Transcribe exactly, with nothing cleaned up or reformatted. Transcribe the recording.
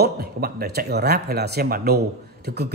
Này các bạn để chạy Grab hay là xem bản đồ thì cực.